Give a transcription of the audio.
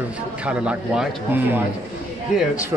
Of colour like white or off-white. Here it's full.